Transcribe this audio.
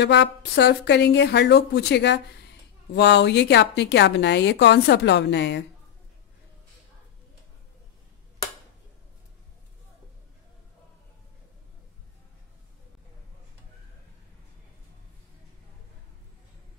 जब आप सर्व करेंगे हर लोग पूछेगा, वाह ये क्या आपने क्या बनाया, ये कौन सा पुलाव बनाया है।